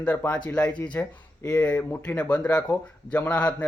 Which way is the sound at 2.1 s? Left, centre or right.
Centre.